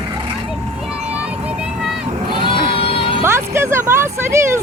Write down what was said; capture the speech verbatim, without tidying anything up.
Bas gaza bas hadi.